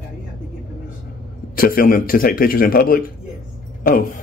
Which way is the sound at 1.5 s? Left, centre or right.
Left.